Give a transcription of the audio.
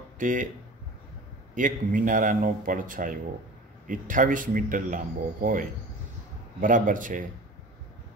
તે એક મિનારાનો પડછાયો 28 મીટર લાંબો હોય, બરાબર છે.